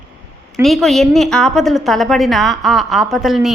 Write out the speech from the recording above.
నీకు ఎన్ని ఆపదలు తలబడినా ఆ ఆపదల్ని.